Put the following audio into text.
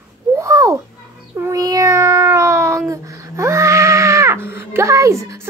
Whoa! Meow. Ah! Guys,